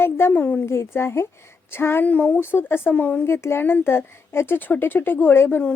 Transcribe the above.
एकदा मळून घ्यायचं आहे. छान मऊसूत असं मळून घेतल्यानंतर याचे छोटे छोटे गोळे बनवून.